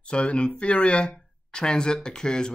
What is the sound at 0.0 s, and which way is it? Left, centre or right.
Speech, left.